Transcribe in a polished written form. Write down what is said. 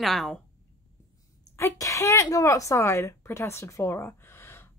Now. I can't go outside, protested Flora.